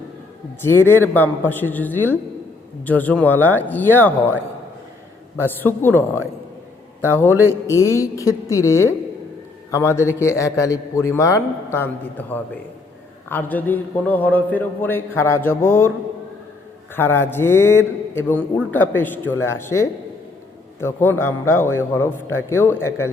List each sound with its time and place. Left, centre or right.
1.1 s a man's voice: centre
5.4 s a man's voice: centre
16.9 s a man's voice: centre